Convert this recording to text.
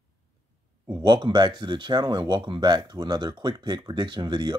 Welcome back to the channel and welcome back to another quick pick prediction video.